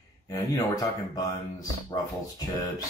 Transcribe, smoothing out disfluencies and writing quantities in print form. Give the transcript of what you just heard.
And, you know, we're talking buns, Ruffles chips,